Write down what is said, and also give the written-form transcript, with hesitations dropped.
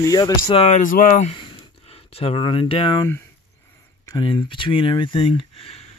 The other side as well. Just have it running down, kind of in between everything.